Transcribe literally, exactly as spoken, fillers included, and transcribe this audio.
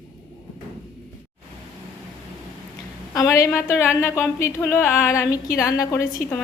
আমার এইমাত্র রান্না কমপ্লিট হলো। আর আমি কি রান্না করেছি তোমার।